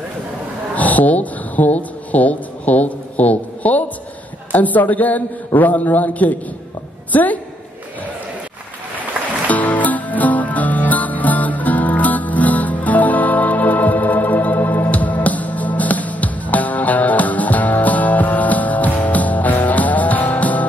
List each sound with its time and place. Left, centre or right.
0.7 s a sound: left
4.5 s a man's voice: left
9.5 s music: left